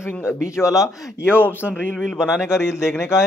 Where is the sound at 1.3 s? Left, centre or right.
Left.